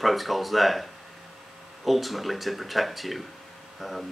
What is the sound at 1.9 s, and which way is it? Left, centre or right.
Speech, centre.